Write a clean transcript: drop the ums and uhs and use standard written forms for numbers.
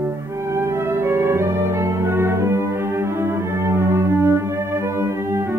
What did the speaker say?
(no speech)